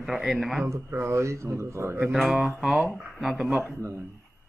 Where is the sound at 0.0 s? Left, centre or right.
Centre.